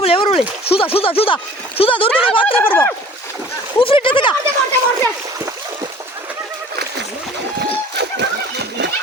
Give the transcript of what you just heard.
বলে, এবার বলে, সুজা সুজা সুজা সুজা, দৌড় দিলে বাতলে পড়বো। উফরে থেকে।